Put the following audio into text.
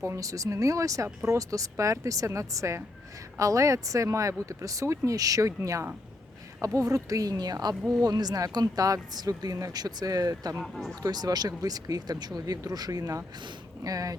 Повністю змінилося, просто спертися на це. Але це має бути присутнє щодня. Або в рутині, або, не знаю, контакт з людиною, якщо це там хтось з ваших близьких, там чоловік, дружина.